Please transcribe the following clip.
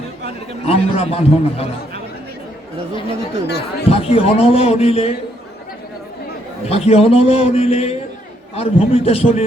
আমরা বাঁধন হারা। থাকি অনল অনিলে, থাকি অনল অনিলে, আর ভূমিতে।